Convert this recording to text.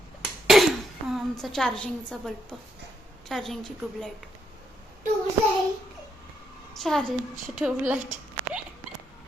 आमचा चार्जिंगचा bulb, चार्जिंगची tubelight. चार्जिंगची tubelight.